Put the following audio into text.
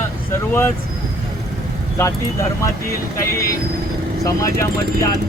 सर्वच जाती धर्मातील काही समाजामधली.